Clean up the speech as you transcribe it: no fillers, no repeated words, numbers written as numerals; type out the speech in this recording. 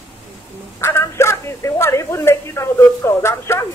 And I'm sure he's the one even making all those calls. I'm sure.